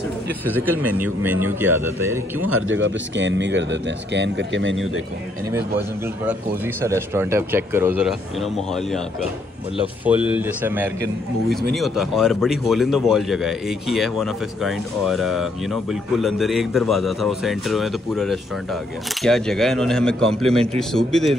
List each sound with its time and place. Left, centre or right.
0.6 s a man's voice: centre
2.5 s speech: right
5.8 s a man's voice: centre
10.3 s a man's voice: centre